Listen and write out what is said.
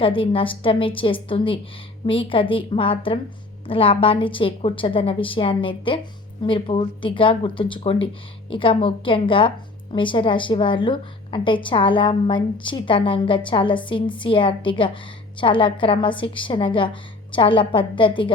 అది నష్టమే చేస్తుంది, మీకు అది మాత్రం లాభాన్ని చేకూర్చదన్న విషయాన్ని అయితే మీరు పూర్తిగా గుర్తుంచుకోండి. ఇక ముఖ్యంగా మేషరాశి వాళ్ళు అంటే చాలా మంచితనంగా, చాలా సిన్సియారిటీగా, చాలా క్రమశిక్షణగా, చాలా పద్ధతిగా.